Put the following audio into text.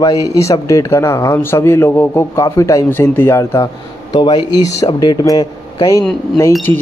भाई इस अपडेट का ना हम सभी लोगों को काफ़ी टाइम से इंतज़ार था। तो भाई इस अपडेट में कई नई चीज़ें।